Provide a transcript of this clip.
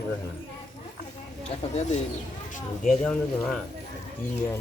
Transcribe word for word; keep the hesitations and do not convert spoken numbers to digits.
একটা দিয়ে দিই। দিয়ে দেওয়া তো না। তিন।